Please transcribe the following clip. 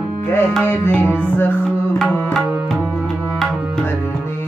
गहरे जख्मों को भरने।